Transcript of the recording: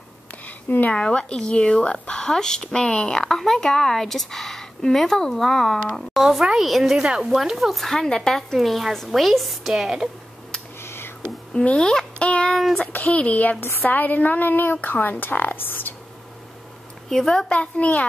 No, you pushed me. Oh my god, just move along. All right, and through that wonderful time that Bethany has wasted, me and Katie have decided on a new contest. You vote Bethany out.